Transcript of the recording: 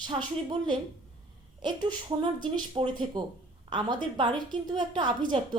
শাশুড়ি বললেন, একটু সোনার জিনিস পরে থেকো, আমাদের বাড়ির কিন্তু একটা আভিজাত্য।